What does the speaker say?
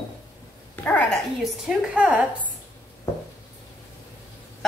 All right, I used 2 cups.